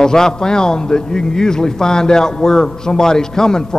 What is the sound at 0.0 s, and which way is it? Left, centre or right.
A man's voice, centre.